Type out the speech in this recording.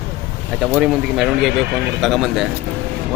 ಆಯ್ತಾ, ಊರಿ ಮುಂದಕ್ಕೆ ಮೆರವಣಿಗೆ ಬೇಕು ಅಂದ್ಬಿಟ್ಟು ತಗೊಂಬಂದೆ.